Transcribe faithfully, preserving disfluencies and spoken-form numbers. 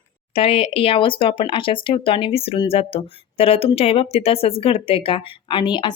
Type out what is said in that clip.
तर या वस्तू आपण अशाच ठेवतो आणि विसरून जातो. तर तुमच्याही बाबतीत असंच घडतंय का? आणि?